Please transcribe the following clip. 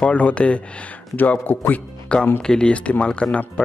होते हैं जो आपको क्विक काम के लिए इस्तेमाल करना।